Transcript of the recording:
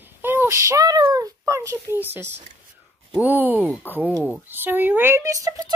And it will shatter a bunch of pieces. Ooh, cool. So you ready, Mr. Potato?